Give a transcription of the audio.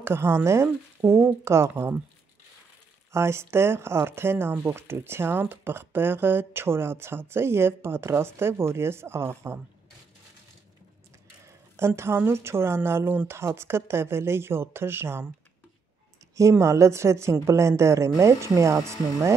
Կհանեմ ու կաղամ։ Այստեղ արդեն ամբողջությամբ պղպեղը չորացած է և պատրաստ է, որ ես աղամ։ Ընդհանուր չորանալու ընթացքը տևել է 7 ժամ։ Հիմա լցրեցինք բլենդերի մեջ, միացնում ենք։